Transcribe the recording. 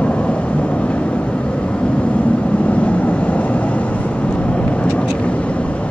(no speech)